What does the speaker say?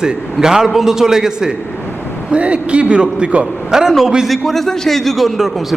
ঘাড় বন্ধ চলে গেছে, কি বিরক্তিকর। আরে নবীজি করেছেন সেই যুগে অন্যরকম ছিল।